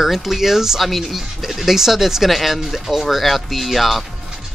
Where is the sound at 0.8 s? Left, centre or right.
Centre.